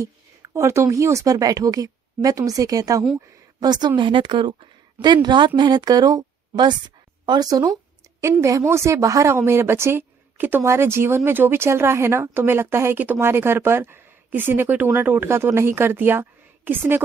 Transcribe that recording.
और तुम ही उस पर बैठोगे। मैं तुमसे कहता हूँ, बस तुम मेहनत करो, दिन रात मेहनत करो बस। और सुनो, इन वहमों से बाहर आओ मेरे बच्चे, कि तुम्हारे जीवन में जो भी चल रहा है ना, तुम्हें लगता है कि तुम्हारे घर पर किसी ने कोई टोना टोटका तो नहीं कर दिया, किसी ने।